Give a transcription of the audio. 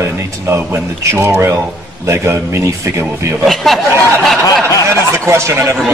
Need to know when the Jor-El Lego minifigure will be available. That is the question on everyone's.